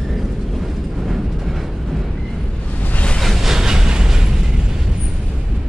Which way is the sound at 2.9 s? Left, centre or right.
Left.